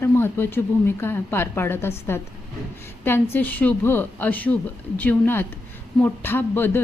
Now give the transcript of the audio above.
महत्त्वाची भूमिका पार पाडत असतात. त्यांचे शुभ अशुभ जीवनात मोठा बदल.